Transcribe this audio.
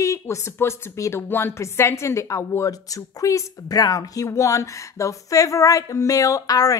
He was supposed to be the one presenting the award to Chris Brown. He won the favorite male R&B.